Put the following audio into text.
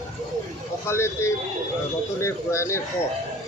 অকালেতে রতনের প্রয়াণের পর।